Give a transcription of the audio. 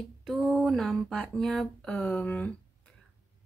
Itu nampaknya.